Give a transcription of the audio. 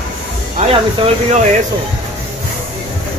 Ay, a mí se me olvidó eso.